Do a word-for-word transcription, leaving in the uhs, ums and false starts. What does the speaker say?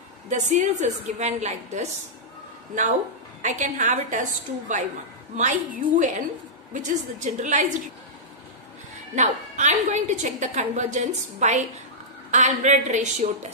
The series is given like this. Now I can have it as two by one. My U N, which is the generalized. Now I am going to check the convergence by Albrecht ratio test.